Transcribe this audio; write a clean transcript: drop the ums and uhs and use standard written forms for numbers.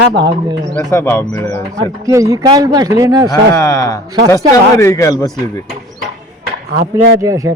भाव मिळेल? कसा भाव मिळेल? अरे ते इकायला बसले ना. हा, सस्त्या. सस्त्यामध्ये विकायला बसले ते. आपल्या देशात.